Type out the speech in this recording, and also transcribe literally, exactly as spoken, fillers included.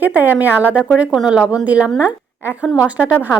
তাই আমি আলাদা করে কোনো লবণ দিলাম না। এখন মশলাটা ভালো।